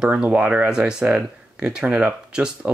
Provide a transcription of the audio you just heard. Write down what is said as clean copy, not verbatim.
Burn the water, as I said. I'm going to turn it up just a